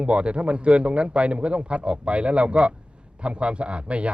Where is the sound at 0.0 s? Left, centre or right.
Right.